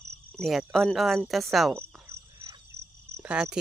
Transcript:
แดดอ่อนๆ แต่เช้า พระอาทิตย์